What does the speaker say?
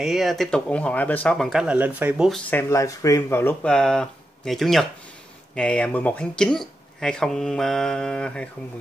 Hãy tiếp tục ủng hộ ABShop bằng cách là lên Facebook xem livestream vào lúc ngày Chủ nhật, ngày 11 tháng 9 20.